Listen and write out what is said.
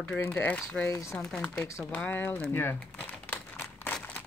Ordering the x-ray sometimes takes a while and Yeah.